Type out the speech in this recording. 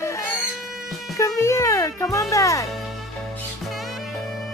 Come here. Come on back.